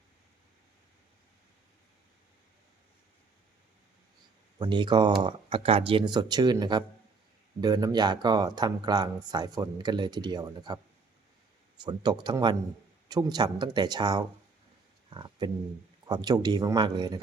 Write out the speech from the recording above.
วันนี้ก็อากาศเย็นสดชื่นนะครับ เดินน้ำยาก็ท่ามกลางสายฝนกันเลยทีเดียวนะครับ ฝนตกทั้งวันชุ่มฉ่ำตั้งแต่เช้า เป็นความโชคดีมากๆเลยนะครับ